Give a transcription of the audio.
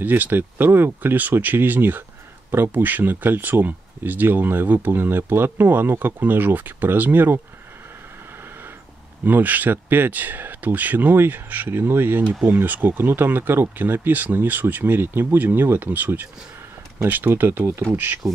Здесь стоит второе колесо, через них пропущено кольцом сделанное, выполненное полотно. Оно как у ножовки по размеру. 0,65 толщиной, шириной я не помню сколько. Ну, там на коробке написано, не суть, мерить не будем, не в этом суть. Значит, вот эта вот ручечка у